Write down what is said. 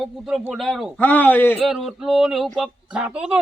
કૂતરો પોડારો. હા, એ. એ રોટલો ને એવું કોક ખાતો હતો.